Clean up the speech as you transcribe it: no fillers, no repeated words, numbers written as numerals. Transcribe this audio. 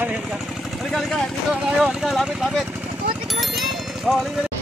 Halika, halika. Dito tayo. Halika, lapit, lapit. Putik mo din. Oh, halika.